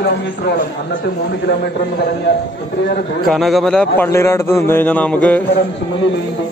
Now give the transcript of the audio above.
കിലോമീറ്ററോളം, അന്നത്തെ 3 കിലോമീറ്റർ എന്ന് പറഞ്ഞാൽ ഒത്തിരിയേറെ കനകമല പള്ളിയുടെ അടുത്ത് നിന്ന് കഴിഞ്ഞാൽ നമുക്ക്